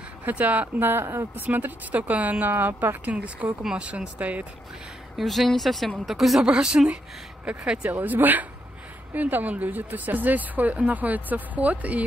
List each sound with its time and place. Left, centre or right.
0.2 s speech: centre
5.1 s speech: centre